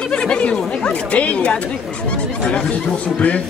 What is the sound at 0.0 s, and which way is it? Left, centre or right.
A man's voice, centre.